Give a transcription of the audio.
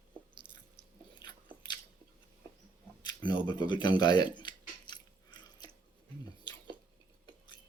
Naubos ko agad ang gayat.